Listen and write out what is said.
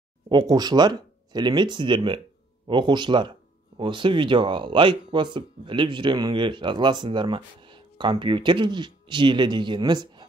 Оқушылар, сәлеметсіздер ме? Оқушылар, осы видеоға лайк басып, «Біліп жүремінге» жазыласыздар ма? Компьютерлік желі дегеніміз.